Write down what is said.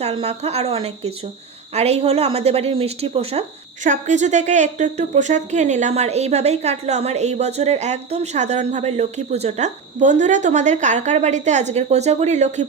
চাল মাখা, আরও অনেক কিছু। আর এই হলো আমাদের বাড়ির মিষ্টি প্রসাদ। সব কিছু থেকে একটু একটু প্রসাদ খেয়ে নিলাম। আর এইভাবেই কাটলো আমার এই বছরের একদম সাধারণভাবে লক্ষ্মী পুজোটা। বন্ধুরা, তোমাদের কার কার বাড়িতে আজকের কোজাগরী লক্ষ্মী